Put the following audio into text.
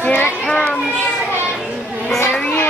Here it comes. There he